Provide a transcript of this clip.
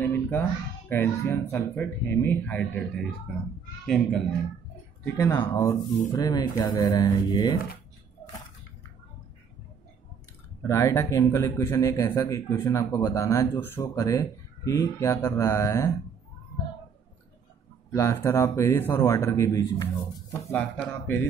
Name इनका? Calcium sulphate hemihydrate है इसका केमिकल नेम, ठीक है ना। और दूसरे में क्या कह रहे हैं ये, राइट अ केमिकल इक्वेशन, एक ऐसा इक्वेशन आपको बताना है जो शो करे कि क्या कर रहा है, प्लास्टर ऑफ पेरिस और वाटर के बीच में हो। तो प्लास्टर ऑफ पेरिस।